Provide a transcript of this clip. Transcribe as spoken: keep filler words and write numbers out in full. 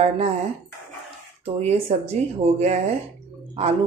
करना है। तो ये सब्जी हो गया है आलू।